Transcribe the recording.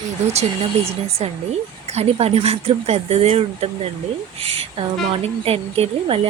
ఏదో చిన్న బిజినెస్ అండి, కానీ పని మాత్రం పెద్దదే ఉంటుందండి. మార్నింగ్ 10కి వెళ్ళి మళ్ళీ.